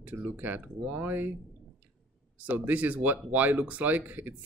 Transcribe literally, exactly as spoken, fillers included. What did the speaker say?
To look at y. So this is what y looks like. It's